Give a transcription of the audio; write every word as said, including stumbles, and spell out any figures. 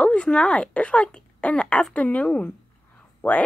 It's not. It's like in the afternoon. What?